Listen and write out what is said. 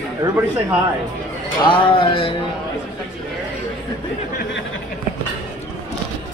Everybody say hi. Hi.